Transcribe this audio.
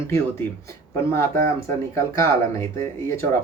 होती, पण मग आता आमचा निकाल का आला नाही, तर याच्यावर.